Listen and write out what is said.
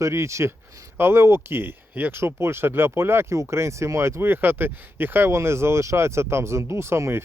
Сторіччі. Але окей, якщо Польща для поляків, українці мають виїхати, і хай вони залишаються там з індусами.